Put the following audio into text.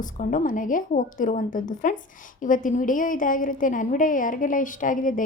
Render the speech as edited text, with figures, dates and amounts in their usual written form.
ಮುಗಿಸ್ಕೊಂಡು ಮನೆಗೆ ಹೋಗ್ತಿರುವಂಥದ್ದು ಫ್ರೆಂಡ್ಸ್. ಇವತ್ತಿನ ವಿಡಿಯೋ ಇದಾಗಿರುತ್ತೆ. ನನ್ನ ವಿಡಿಯೋ ಯಾರಿಗೆಲ್ಲ ಇಷ್ಟ ಆಗಿದೆ.